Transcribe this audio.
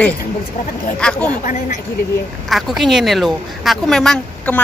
Sambung seperempat gawe Aku enak iki iki. Aku ki ngene lho. Aku memang.